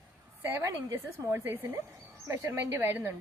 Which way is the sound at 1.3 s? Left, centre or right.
Right.